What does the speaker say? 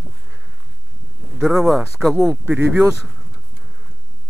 Дрова сколол, перевез.